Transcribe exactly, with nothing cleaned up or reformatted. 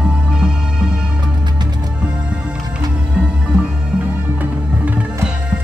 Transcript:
(no speech)